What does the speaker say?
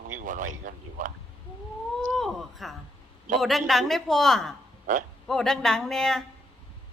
มีบ่น้อยเงินอยู่วะ โอ้ ค่ะ เว้าดังๆ แน่พ่อ ฮะ เว้าดังๆ แน่